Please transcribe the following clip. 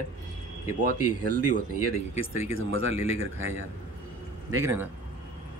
ये बहुत ही हेल्दी होते हैं। ये देखिए किस तरीके से मज़ा ले लेकर खाया जा रहा है, देख रहे हैं ना।